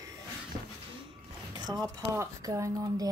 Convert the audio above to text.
Car park going on down.